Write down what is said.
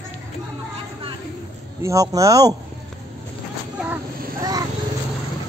Đi học nào.